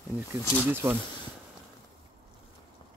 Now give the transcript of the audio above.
And you can see this one.